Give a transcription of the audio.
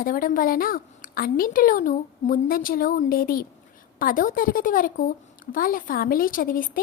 చదవడం వలన అన్నింటిలోనూ ముందంజలో ఉండేది. 10వ తరగతి వరకు వాళ్ళ ఫ్యామిలీ చదివిస్తే.